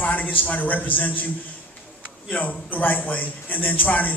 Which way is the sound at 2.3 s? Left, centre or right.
Left.